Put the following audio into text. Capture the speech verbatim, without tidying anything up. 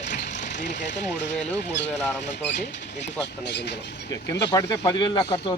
దీనికైతే మూడు వేలు, మూడు వేల ఆరు వందలతోటి ఇంటికి వస్తున్నాయి గింజలు. కింద పడితే పదివేలు దాకా ఖర్చు.